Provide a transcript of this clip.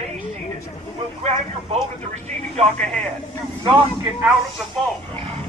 Stay seated. We'll grab your boat at the receiving dock ahead. Do not get out of the boat.